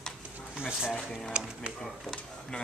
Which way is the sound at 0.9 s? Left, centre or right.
Centre.